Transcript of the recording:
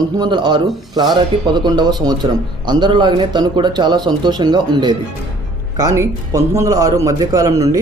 1906 క్లారాకి 11వ సంవత్సరం. అందరిలాగానే తను కూడా చాలా సంతోషంగా ఉండేది. కానీ 1906 మధ్యకాలం నుండి